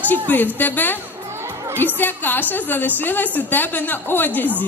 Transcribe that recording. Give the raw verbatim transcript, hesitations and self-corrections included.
Зачепив тебе, і вся каша залишилась у тебе на одязі.